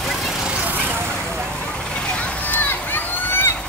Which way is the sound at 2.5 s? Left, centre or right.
Left.